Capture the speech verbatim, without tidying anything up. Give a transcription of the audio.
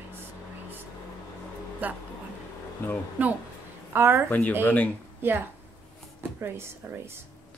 Race, race. That one. No. No. R. When you're A, running. Yeah. Race, a race.